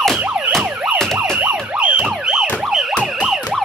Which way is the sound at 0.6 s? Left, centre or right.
Right.